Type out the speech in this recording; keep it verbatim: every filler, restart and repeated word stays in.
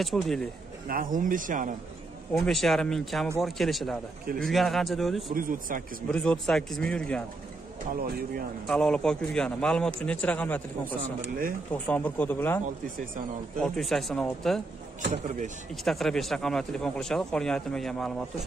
Necha pul deylik? Narxi o'n besh yarim. o'n besh yarim ming kami bor, kelishiladi. Kelishiladi. Yurgani qancha dedingiz? bir yuz o'ttiz sakkiz ming. bir yuz o'ttiz sakkiz ming yurgan. Halol yurgani. Haloli pok yurgani. Ma'lumot uchun necha raqamlar telefon qilsin? to'qson birlik to'qson bir kodi bilan olti yuz sakson olti olti yuz sakson olti ikkita qirq besh. Ikkita qirq besh raqamlar telefon qilishadi. Qolgan aytilmagan ma'lumotni.